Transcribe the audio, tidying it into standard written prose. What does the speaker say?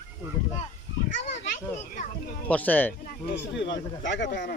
পড়ছে। জায়গা থাকে না।